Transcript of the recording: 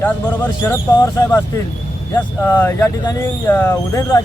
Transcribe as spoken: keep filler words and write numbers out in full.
त्याचबरोबर शरद पवार साहेब असतील, या या ठिकाणी उदयनराजे.